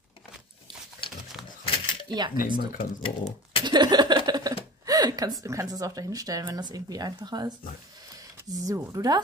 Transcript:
Ja, nee, man kann es. Oh, oh. Du kannst es auch dahin stellen, wenn das irgendwie einfacher ist. Nein. So, du darfst.